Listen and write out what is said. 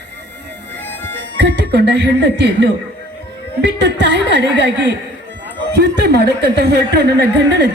ಕಟ್ಟಿಕೊಂಡ ಹೆಂಡತಿಯನ್ನು ಬಿಟ್ಟು ತಾಯ್ನಾಡಿಗಾಗಿ ಯುದ್ಧ ಮಾಡಕ್ಕಂತ ಹೊರಟರು ನನ್ನ ಗಂಡನ.